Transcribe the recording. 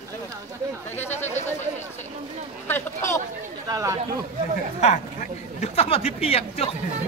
Ayo tuh. Kita laju. Dia tambah dipiak, Cuk.